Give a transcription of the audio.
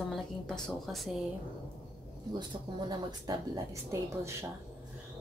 Malaking paso kasi gusto ko muna mag-stable siya.